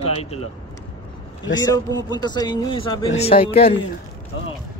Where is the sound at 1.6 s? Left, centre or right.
Centre.